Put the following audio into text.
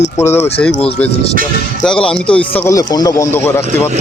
পড়ে যাবে সেই বুঝবে জিনিসটা। দেখা গেলো আমি তো ইচ্ছা করলে ফোনটা বন্ধ করে রাখতে পারতাম।